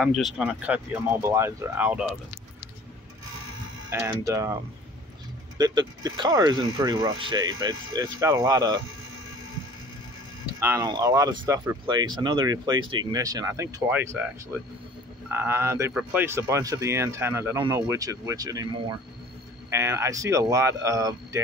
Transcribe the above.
I'm just going to cut the immobilizer out of it. And the car is in pretty rough shape. It's got a lot of, I don't know, a lot of stuff replaced. I know they replaced the ignition, I think twice actually. They've replaced a bunch of the antennas. I don't know which is which anymore. And I see a lot of